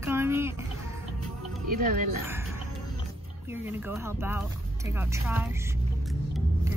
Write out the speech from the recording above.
On it. Isabella. We are gonna go help out, take out trash.